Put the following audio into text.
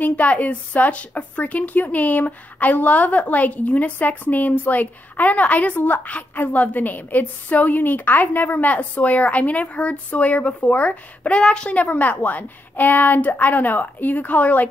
Think that is such a freaking cute name. I love like unisex names. Like, I don't know, I just love, I love the name. It's so unique. I've never met a Sawyer. I mean, I've heard Sawyer before, but I've actually never met one. And I don't know, you could call her like